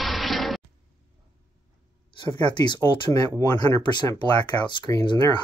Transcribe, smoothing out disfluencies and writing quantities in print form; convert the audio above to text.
So I've got these Ultimate 100% blackout screens, and they're